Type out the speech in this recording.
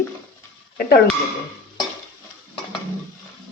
हे तळून घेते.